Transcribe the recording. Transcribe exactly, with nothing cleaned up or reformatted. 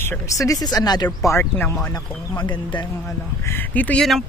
So this is another park ng Monaco. Magandang ano. Dito yun ang